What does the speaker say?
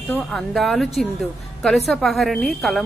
అందాలు చిందు కలుసపహరణి.